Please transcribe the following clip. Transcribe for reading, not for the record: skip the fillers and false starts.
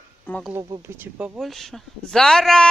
Могло бы быть и побольше. Зара!